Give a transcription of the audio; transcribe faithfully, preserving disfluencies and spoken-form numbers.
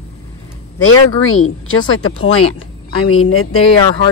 They are green, just like the plant. I mean, it, they are hard.